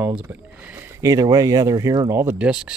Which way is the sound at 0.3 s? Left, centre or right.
Centre.